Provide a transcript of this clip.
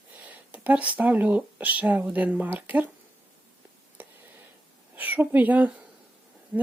Тепер ставлю ще один маркер, щоб я